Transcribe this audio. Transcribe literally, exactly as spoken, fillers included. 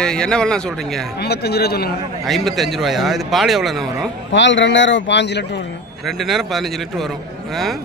என்ன விலைண்ணா சொல்கிறீங்க? ஐம்பத்தஞ்சு ரூபா சொன்னாங்க. ஐம்பத்தஞ்சு ரூபாயா? இது பால் எவ்வளோண்ணா வரும்? பால் ரெண்டாயிரம் பாஞ்சு லிட்டர் வருங்க. ரெண்டு நேரம் பதினஞ்சு லிட்டர் வரும். ஆ.